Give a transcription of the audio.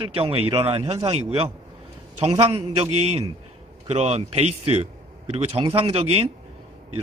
경우에 일어나는 현상이고요. 정상적인 그런 베이스 그리고 정상적인